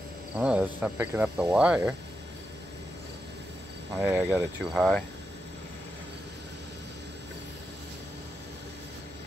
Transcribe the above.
Oh, it's not picking up the wire. Oh, yeah, I got it too high.